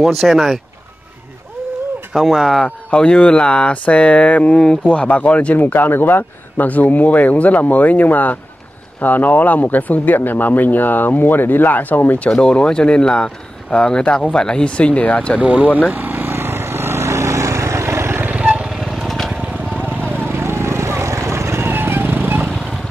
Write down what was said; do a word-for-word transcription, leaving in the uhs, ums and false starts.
Con xe này không mà hầu như là xe của bà con trên vùng cao này các bác, mặc dù mua về cũng rất là mới nhưng mà à, nó là một cái phương tiện để mà mình à, mua để đi lại xong rồi mình chở đồ đúng không? Cho nên là à, người ta cũng phải là hy sinh để à, chở đồ luôn đấy.